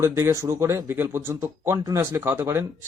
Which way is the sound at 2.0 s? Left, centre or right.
Right.